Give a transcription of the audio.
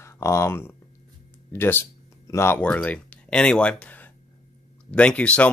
Just not worthy. Anyway, thank you so